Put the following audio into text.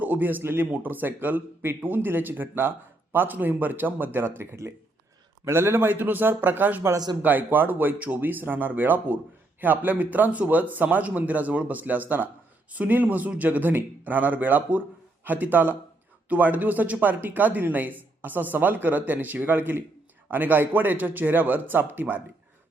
उभी असलेली मोटरसायकल पेटवून दिल्याची घटना 5 नोव्हेंबरच्या मध्यरात्री घडली. मिळालेल्या माहितीनुसार प्रकाश बाळासाहेब गायकवाड, वय 24, राहणार वेळापूर, हे आपल्या मित्रांसोबत समाज मंदिराजवळ बसले असताना सुनील म्हसू जगधने, राहणार वेळापूर, हातीत आला. "तू वाढदिवसाची पार्टी का दिली नाहीस?" असा सवाल करत त्याने शिवीगाळ केली आणि गायकवाड याच्या चेहऱ्यावर चापटी मारली.